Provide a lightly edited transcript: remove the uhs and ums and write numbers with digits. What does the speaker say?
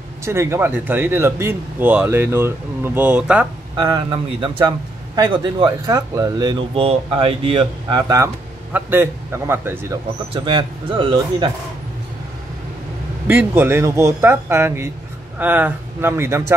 Trên hình các bạn thể thấy đây là pin của Lenovo Tab A5500, hay còn tên gọi khác là Lenovo IdeaPad A8 HD, đang có mặt tại di động cao cấp.vn, rất là lớn như này. Pin của Lenovo Tab A5500.